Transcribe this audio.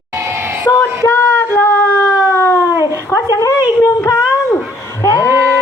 สุดยอดเลย ขอเสียงเฮอีกหนึ่งครั้งเฮ